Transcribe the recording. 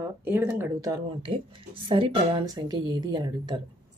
ఏ విధంగా అడుగుతారు అంటే సరి ప్రధాన సంఖ్య ఏది అని అడుగుతారు.